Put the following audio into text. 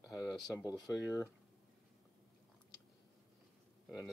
How to assemble the figure. And then